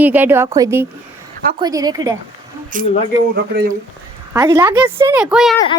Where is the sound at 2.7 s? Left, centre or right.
Right.